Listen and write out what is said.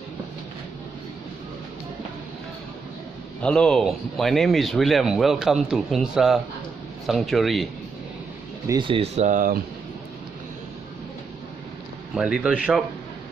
Hello, my name is William. Welcome to Hunsa Sanctuary. This is my little shop.